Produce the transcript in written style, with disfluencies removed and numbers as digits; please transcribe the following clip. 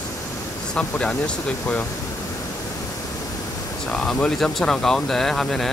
산불이 아닐 수도 있고요. 저 멀리 점처럼 가운데 화면에.